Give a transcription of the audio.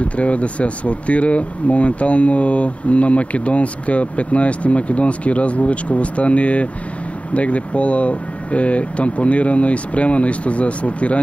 Треба да се асфалтира. Моментално на Македонска, 15 македонски Разловечко востание, негде пола е тампонирана и спремана исто за асфалтирање.